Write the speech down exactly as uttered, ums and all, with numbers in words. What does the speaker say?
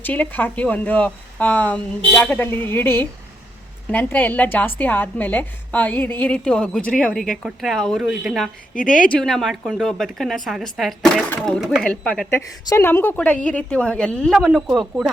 ಚೀಲಕ್ಕೆ ಹಾಕಿ ಒಂದು ಆಮ್, ಜಾಗದಲ್ಲಿ ಇಡಿ. ನಂತರ ಎಲ್ಲ ಜಾಸ್ತಿ ಆದಮೇಲೆ ಈ ಈ ರೀತಿ ಗುಜ್ರಿ ಅವರಿಗೆ ಕೊಟ್ಟರೆ ಅವರು ಇದನ್ನು ಇದೇ ಜೀವನ ಮಾಡಿಕೊಂಡು ಬದುಕನ್ನು ಸಾಗಿಸ್ತಾ ಇರ್ತಾರೆ. ಸೊ ಅವ್ರಿಗೂ ಹೆಲ್ಪ್ ಆಗುತ್ತೆ. ಸೊ ನಮಗೂ ಕೂಡ ಈ ರೀತಿ ಎಲ್ಲವನ್ನು ಕೂಡ.